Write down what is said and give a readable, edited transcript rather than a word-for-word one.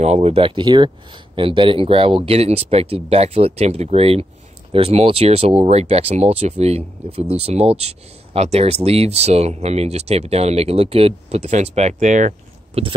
All the way back to here, and bed it in gravel, get it inspected, backfill it, tamp it to grade. There's mulch here, so we'll rake back some mulch if we lose some mulch. Out there is leaves, so I mean, just tamp it down and make it look good. Put the fence back there. Put the